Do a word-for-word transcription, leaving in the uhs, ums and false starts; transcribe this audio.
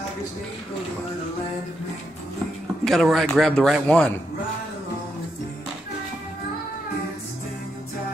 You gotta right, grab the right one.